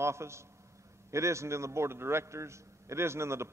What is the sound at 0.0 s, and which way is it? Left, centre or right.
A man's voice, right.